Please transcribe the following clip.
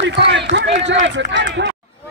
35, Carter Johnson.